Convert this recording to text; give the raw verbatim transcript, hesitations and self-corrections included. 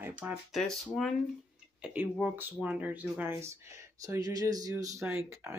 I bought this one. It works wonders, you guys. So you just use like a